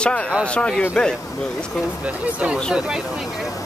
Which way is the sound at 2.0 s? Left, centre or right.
Right.